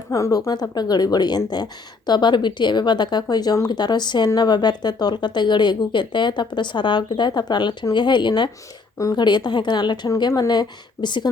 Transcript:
ᱠᱷᱚᱱᱟᱜ ᱩᱰᱩᱠ ᱠᱟᱱᱟ, ᱛᱟᱨᱯᱚᱨᱮ ᱜᱟᱹᱰᱤ ᱵᱟᱹᱲᱤᱡ ᱮᱱ ᱛᱟᱭᱟ᱾ ᱛᱚ ᱟᱵᱟᱨ ᱵᱤᱴᱤ ᱟᱡ ᱵᱟᱵᱟ ᱫᱟᱠᱟ ᱠᱚᱭ ᱡᱚᱢ ᱠᱮᱫᱟ, ᱟᱨᱚ ᱥᱮᱱ ᱮᱱᱟ ᱵᱟᱵᱮᱨ ᱛᱮ ᱛᱚᱞ ᱠᱟᱛᱮ ᱜᱟᱹᱰᱤ ᱟᱹᱜᱩ ᱠᱮᱫ ᱛᱟᱭᱟ, ᱛᱟᱨᱯᱚᱨᱮ ᱥᱟᱨᱟᱣ ᱠᱮᱫᱟᱭ, ᱛᱟᱨᱯᱚᱨᱮ ᱟᱞᱮ ᱴᱷᱮᱱ ᱜᱮ ᱦᱮᱡ ᱞᱮᱱᱟᱭ᱾ ᱩᱱ ᱜᱷᱟᱹᱲᱤᱡ ᱮ ᱛᱟᱦᱮᱸ ᱠᱟᱱᱟ ᱟᱞᱮ ᱴᱷᱮᱱ ᱜᱮ, ᱢᱟᱱᱮ ᱵᱮᱥᱤ ᱠᱷᱚᱱ᱾